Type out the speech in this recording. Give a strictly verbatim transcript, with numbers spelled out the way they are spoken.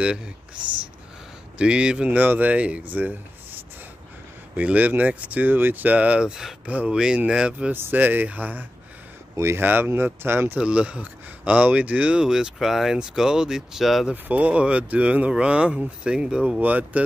Six. Do you even know they exist? We live next to each other, but we never say hi. We have no time to look. All we do is cry and scold each other for doing the wrong thing. But what does